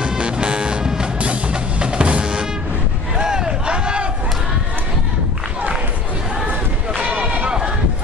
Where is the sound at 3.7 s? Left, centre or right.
Right.